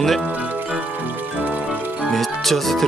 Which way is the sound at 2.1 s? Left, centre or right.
Centre.